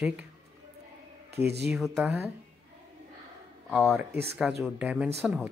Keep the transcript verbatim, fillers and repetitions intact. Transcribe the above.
ठीक, केजी होता है। और इसका जो डायमेंशन होता।